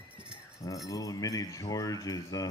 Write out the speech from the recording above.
Little mini George is